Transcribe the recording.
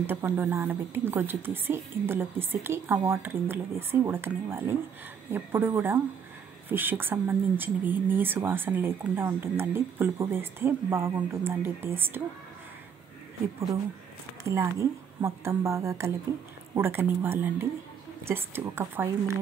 చింతపండు నానబెట్టి గొజ్జు తీసి ఇందులో పిసికి ఆ వాటర్ ఇందులో వేసి ఉడకనివ్వాలి. ఎప్పుడు కూడా ఫిష్కి సంబంధించినవి నీసు వాసన లేకుండా ఉంటుందండి. పులుపు వేస్తే బాగుంటుందండి టేస్ట్. ఇప్పుడు ఇలాగే మొత్తం బాగా కలిపి ఉడకనివ్వాలండి. జస్ట్ ఒక 5 మినిట్స్.